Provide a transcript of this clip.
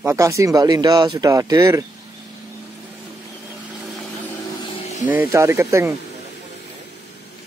Makasih Mbak Linda sudah hadir. Ini cari keting.